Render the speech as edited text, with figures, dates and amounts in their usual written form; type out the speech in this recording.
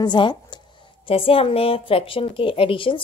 हैं। जैसे हमने फ्रैक्शन के एडिशंस।